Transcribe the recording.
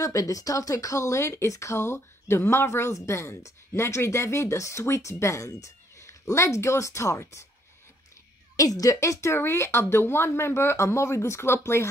And the starter called is called the Marvelous Band. Nadrey David, the Sweet Band. Let's go start. It's the history of the one member of Morigu's Club play.